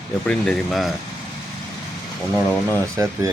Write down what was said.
எப்படின்னு தெரியுமா? ஒன்றோட ஒன்று சேர்த்து.